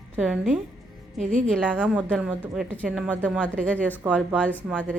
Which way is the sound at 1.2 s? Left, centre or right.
Right.